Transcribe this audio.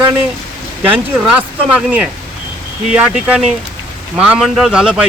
आणि त्यांची रास्त मागणी आहे की या ठिकाणी महामंडळ झालं पाहिजे.